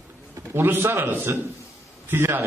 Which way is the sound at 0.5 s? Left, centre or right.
Right.